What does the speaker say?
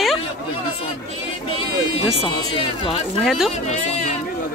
200. وهادو؟